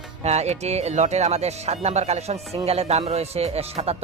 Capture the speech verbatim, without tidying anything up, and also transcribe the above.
আহ, এটি লটের আমাদের সাত নাম্বার কালেকশন, সিঙ্গেলের দাম রয়েছে সাতাত্তর।